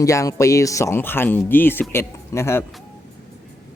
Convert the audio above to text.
ยางปี 2021 นะครับ